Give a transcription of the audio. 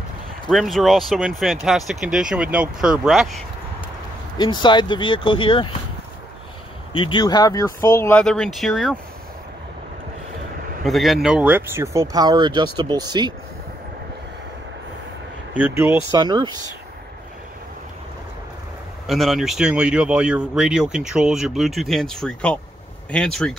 Rims are also in fantastic condition with no curb rash. Inside the vehicle here, you do have your full leather interior with, again, no rips, your full power adjustable seat, your dual sunroofs, and then on your steering wheel you do have all your radio controls, your Bluetooth hands-free